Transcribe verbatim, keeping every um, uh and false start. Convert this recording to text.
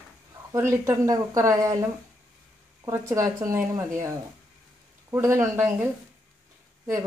ഒരു ലിറ്ററിന്റെ കുക്കറായാലും കുറച്ച് കാച്ചുന്നതിന് മതിയാകും. കൂടുതലുണ്ടെങ്കിൽ.